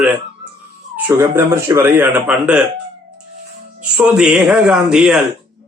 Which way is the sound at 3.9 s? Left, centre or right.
Centre.